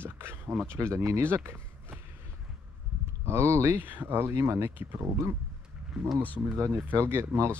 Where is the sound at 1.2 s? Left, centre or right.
Right.